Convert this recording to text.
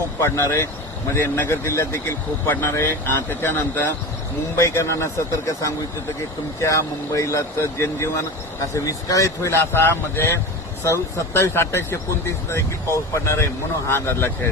खूप पडणार आहे, म्हणजे नगर जिल्ह्यात देखील खूप पडणार आहे. त्याच्यानंतर मुंबईकरांना सतर्क सांगू इच्छितो की तुमच्या मुंबईलाच जनजीवन असं विस्कळीत होईल असा, म्हणजे 27, 28, 29 देखील पाऊस पडणार आहे, म्हणून हा अंदाज लक्षात.